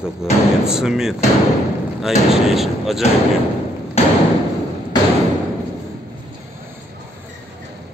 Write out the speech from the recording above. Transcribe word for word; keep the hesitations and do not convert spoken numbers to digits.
Endi sinmaydi. Ay, ishi ajoyib.